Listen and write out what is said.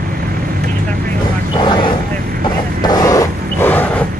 Units operating on Rock.